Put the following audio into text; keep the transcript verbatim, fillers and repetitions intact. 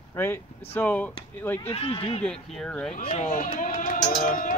Right? So, like, if we do get here, right? So, uh,